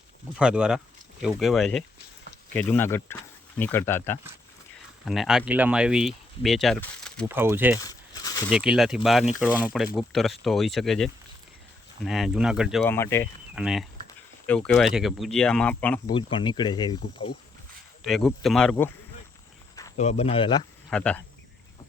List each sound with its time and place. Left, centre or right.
0.3 s speech: centre
7.9 s a sound: centre
8.4 s speech: centre
16.1 s speech: centre
18.0 s speech: centre
20.0 s speech: centre
20.9 s speech: centre